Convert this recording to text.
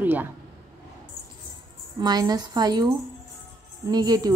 या -5 निगेटिव्ह.